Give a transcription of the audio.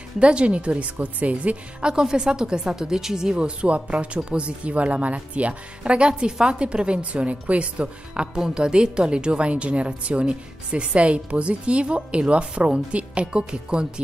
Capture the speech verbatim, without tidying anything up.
Da genitori scozzesi, ha confessato che è stato decisivo il suo approccio positivo alla malattia. Ragazzi, fate prevenzione, questo appunto ha detto alle giovani generazioni. Se sei positivo e lo affronti, ecco che continui.